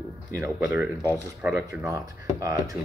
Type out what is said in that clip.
you know, whether it involves this product or not, to